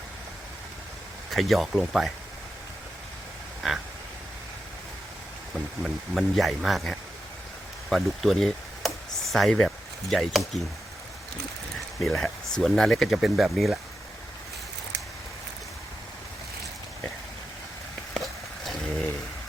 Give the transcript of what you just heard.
ขยอกลงไป อ่ะ มันใหญ่มากฮะ ปลาดุกตัวนี้ ไซส์แบบใหญ่จริงๆ นี่แหละฮะสวนนาเล็กก็จะเป็นแบบนี้แหละ นี่